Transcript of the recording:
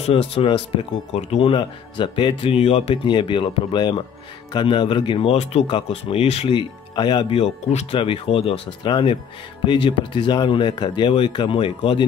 Su nas preko Korduna za Petrinju i opet nije bilo problema. Kad na Vrgin mostu, kako smo išli, a ja bio kuštrav i hodao sa strane, priđe partizanu neka djevojka moje godine.